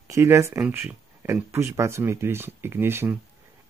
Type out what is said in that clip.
Keyless entry and push button ignition.